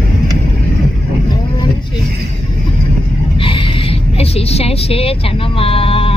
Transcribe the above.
Chị sai xe cho nó mà.